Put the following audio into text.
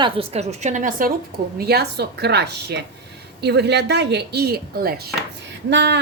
Зразу скажу, що на м'ясорубку м'ясо краще і виглядає, і легше. На